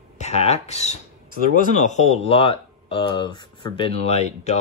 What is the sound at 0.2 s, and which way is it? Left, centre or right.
Speech, left.